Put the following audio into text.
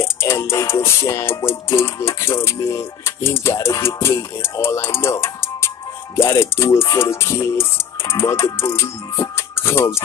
LA gon' shine one day and come in and gotta get paid, and all I know, gotta do it for the kids. Mother believe, come.